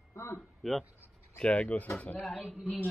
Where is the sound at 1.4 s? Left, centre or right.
Left.